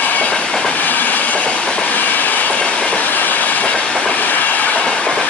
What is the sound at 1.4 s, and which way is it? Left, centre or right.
Train, left.